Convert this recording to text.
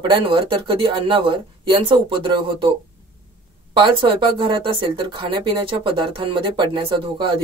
कपड्यांवर तर कधी अन्नावर यांचा उपद्रव होतो. पाल स्वयंपाकघरात असेल तर खाण्यापिण्याच्या पदार्थांमध्ये पडण्याचा धोका अधिक.